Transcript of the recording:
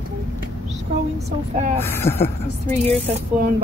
She's growing so fast. These 3 years have flown by.